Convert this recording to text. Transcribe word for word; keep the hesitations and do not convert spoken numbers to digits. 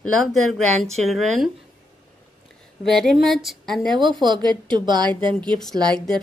love their grandchildren very much and never forget to buy them gifts like their.